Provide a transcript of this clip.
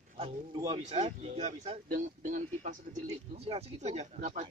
Dua bisa, tiga bisa. Dengan pipa sekecil itu. Ya, segitu aja. Berapa?